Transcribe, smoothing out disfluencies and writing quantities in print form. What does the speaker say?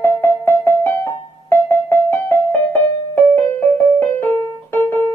(no speech)